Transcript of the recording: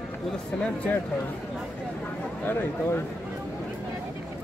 वो तो स्नैपचैट है। अरे तो।